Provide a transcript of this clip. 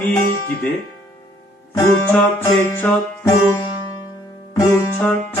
Mi gibi. Vur çarp çek çat vur. Vur çarp.